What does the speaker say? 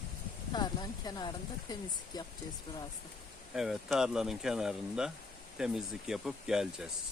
Tarlanın kenarında temizlik yapacağız biraz da. Evet, tarlanın kenarında temizlik yapıp geleceğiz.